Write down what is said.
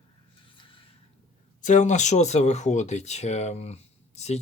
Це у нас що це виходить?